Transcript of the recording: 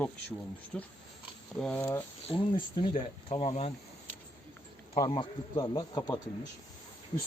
Çok kişi olmuştur. Onun üstünü de tamamen parmaklıklarla kapatılmış.